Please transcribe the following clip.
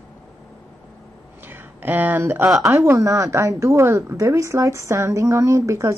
And I will not, I do a very slight sanding on it because